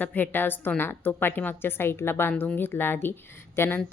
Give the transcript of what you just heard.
फेटा असतो ना, तो पाठीमागच्या साईडला बांधून घेतला आधी. त्यानंतर.